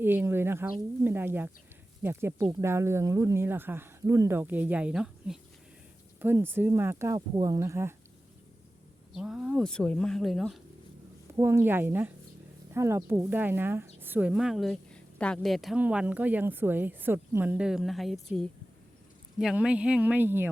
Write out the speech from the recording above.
เองเลยนะคะอู้แม่ดาอยากจะปลูกดาวเรืองรุ่นนี้แหละค่ะ รุ่นดอกใหญ่ๆเนาะนี่ เพิ่นซื้อมา9พวงนะคะ ว้าวสวยมากเลยเนาะ พวงใหญ่นะ ถ้าเราปลูกได้นะ สวยมากเลย ตากแดดทั้งวันก็ยังสวยสดเหมือนเดิมนะคะ FC ยังไม่แห้งไม่เหี่ยว